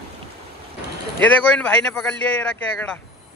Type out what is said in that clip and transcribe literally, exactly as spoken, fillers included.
ये देखो इन भाई ने पकड़ लिया ये रहा केकड़ा।